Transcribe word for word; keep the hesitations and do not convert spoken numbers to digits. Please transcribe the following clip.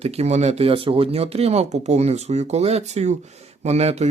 Такі монети я сьогодні отримав, поповнив свою колекцію монетою.